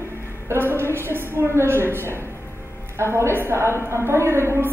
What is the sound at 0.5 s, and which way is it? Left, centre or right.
A woman's voice, right.